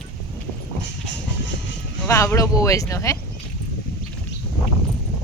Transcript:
વાવડો બહુ જ નો હે.